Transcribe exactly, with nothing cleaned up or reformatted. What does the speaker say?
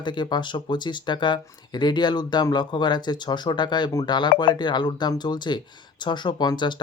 থেকে পাঁচশো পঁচিশ টাকা। রেডি আলুর দাম লক্ষ্য করা যাচ্ছে ছশো টাকা এবং ডালা কোয়ালিটির আলুর দাম চলছে ছশো পঞ্চাশ টাকা।